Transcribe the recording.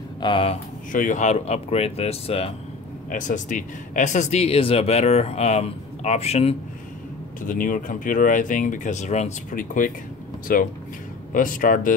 Show you how to upgrade this SSD. SSD is a better option to the newer computer, I think, because it runs pretty quick. So let's start this.